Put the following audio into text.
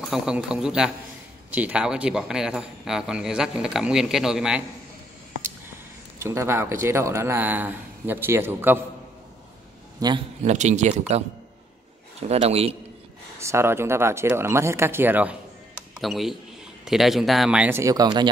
Không rút ra, chỉ tháo cái, chỉ bỏ cái này ra thôi. Rồi, còn cái rắc chúng ta cắm nguyên kết nối với máy. Chúng ta vào cái chế độ đó là nhập chìa thủ công nhé, lập trình chìa thủ công. Chúng ta đồng ý. Sau đó chúng ta vào chế độ là mất hết các chìa rồi, đồng ý. Thì đây chúng ta máy nó sẽ yêu cầu chúng ta nhập.